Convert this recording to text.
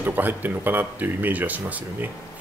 とか入ってるのかなっていうイメージはしますよね。